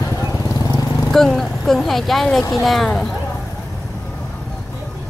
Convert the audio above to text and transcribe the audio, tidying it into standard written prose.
Cưng hai trái Lekina rồi.